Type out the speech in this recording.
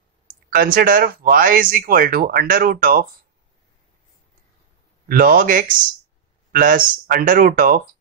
Consider y is equal to under root of log x plus under root of